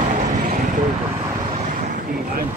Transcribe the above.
Station.